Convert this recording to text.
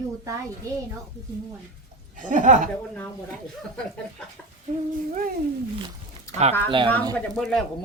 อยู่ใต้เด้เนาะคือสิม่วน แต่ว่าน้ำบ่ได้ คักแล้ว น้ำก็จะเบิดแล้ว.